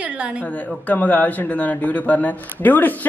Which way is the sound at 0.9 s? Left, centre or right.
Centre.